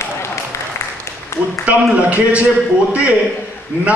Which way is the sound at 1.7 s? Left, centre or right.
Right.